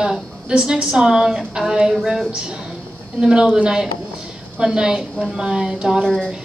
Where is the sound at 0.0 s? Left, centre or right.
Centre.